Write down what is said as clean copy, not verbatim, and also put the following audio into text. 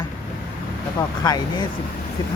แล้วก็ไข่นี่10